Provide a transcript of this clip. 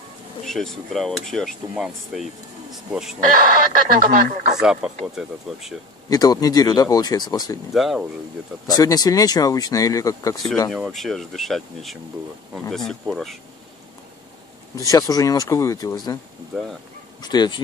В 6 утра вообще аж туман стоит сплошной. Запах вот этот вообще. Это вот неделю, да, получается, последний? Да, уже где-то так. Сегодня сильнее, чем обычно, или как всегда? Сегодня вообще аж дышать нечем было. Он до сих пор аж. Сейчас уже немножко выветрилось, да? Да. Что я